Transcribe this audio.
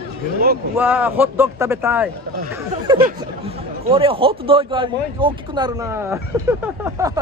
うわー、ホットドッグ食べたい。これホットドッグは大きくなるな。